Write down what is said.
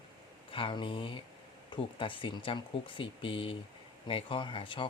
คราวนี้ถูกตัดสินจำคุก 4 ปี ในข้อหาฉ้อ